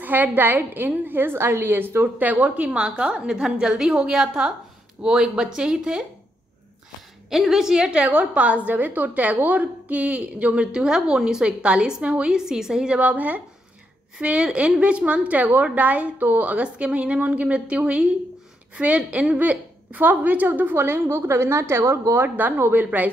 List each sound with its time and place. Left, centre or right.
0.0 s a woman's voice: right; by 6.0 s centre
7.2 s a woman's voice: centre
8.0 s a woman's voice: right
20.7 s a woman's voice: right
22.1 s a woman's voice: right